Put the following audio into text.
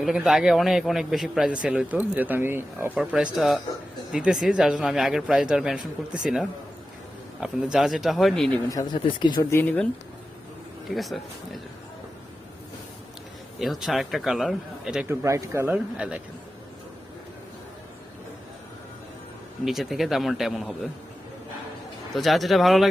এগুলো কিন্তু আগে অনেক অনেক বেশি প্রাইসে সেল হইতো, যেহেতু আমি অফার প্রাইসটা দিতেছি যার জন্য আমি আগের প্রাইসটা আর মেনশন করতেছি না। আপনাদের যা যেটা হয় নিয়ে নেবেন, সাথে সাথে স্ক্রিনশট দিয়ে নেবেন, ঠিক আছে? এই যে এ হচ্ছে আরেকটা কালার, এটা একটু ব্রাইট কালার। দেখেন নিচে থেকে দামনটা এমন হবে। তো যা যেটা ভালো লাগে।